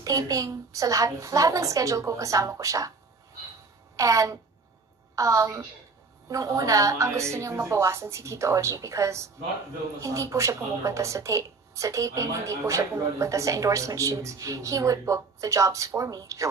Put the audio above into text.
Taping, sa lahat ng schedule ko, kasama ko siya. And nung una, ang gusto niyang mabawasan si Tito Ogie because hindi po siya pumupunta sa taping, hindi po siya pumupunta sa endorsement shoots. He would book the jobs for me.